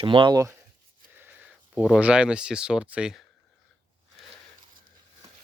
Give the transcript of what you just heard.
Мало. По урожайності сорт цей.